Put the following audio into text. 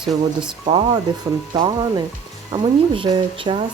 Водоспади, фонтани. А мені вже час.